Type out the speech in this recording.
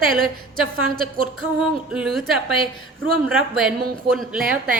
แต่เลยจะฟังจะกดเข้าห้อง หรือจะไปร่วมรับแหวนมงคลแล้วแต่